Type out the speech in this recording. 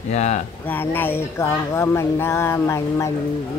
Dạ. Này còn có mình.